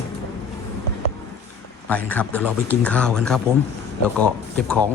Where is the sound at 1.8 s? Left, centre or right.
Centre.